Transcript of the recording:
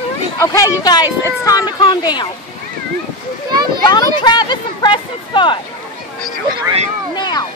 Okay, you guys, it's time to calm down. Donald Travis and Preston Scott. Still free. Now.